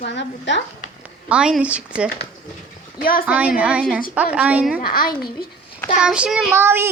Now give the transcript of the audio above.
Bana buradan. Aynı çıktı. Ya sen Aynı, aynı. Bak aynı. Aynıymış. Tamam, şimdi maviye.